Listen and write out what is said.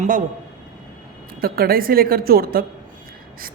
थांबावं. तर कढई से लेकर चोर तक.